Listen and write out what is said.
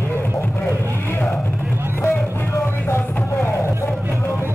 Yeah, okay. Yeah. 4 kilometers to go. 4 kilometers.